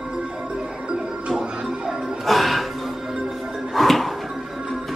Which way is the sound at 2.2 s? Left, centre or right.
Centre.